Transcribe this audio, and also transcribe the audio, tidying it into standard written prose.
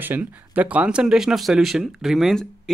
The concentration of solution remains